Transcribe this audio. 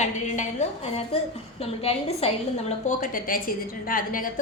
കണ്ടിട്ടുണ്ടായിരുന്നു. അതിനകത്ത് നമ്മൾ രണ്ട് സൈഡിലും നമ്മൾ പോക്കറ്റ് അറ്റാച്ച് ചെയ്തിട്ടുണ്ട്. അതിനകത്ത്.